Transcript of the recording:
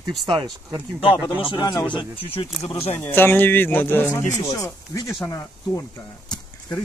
Ты вставишь картинку. Да, потому что реально уже чуть-чуть изображение. Там не видно, да. Смотри, еще, видишь, она тонкая. Скорее.